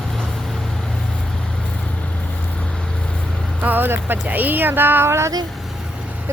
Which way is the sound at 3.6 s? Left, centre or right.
Right.